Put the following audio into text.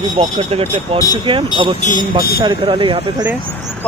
Walk करते करते पहुंच चुके हैं। अब बाकी सारे घर वाले यहाँ पे खड़े हैं।